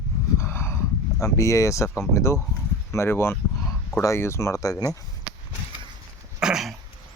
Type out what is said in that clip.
BASF ಕಂಪ್ನಿದು ಮೆರಿಬೋನ್ ಕೂಡ use ಮಾಡ್ತಾಯಿದ್ದೀನಿ.